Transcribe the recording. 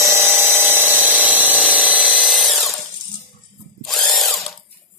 (no speech)